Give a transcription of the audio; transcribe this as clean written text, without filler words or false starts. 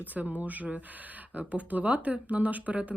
Це може повпливати на наш перетин.